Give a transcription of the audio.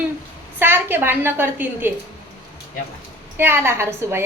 सारखे भांडणं करतीन ते. ते आला हरसूबाई.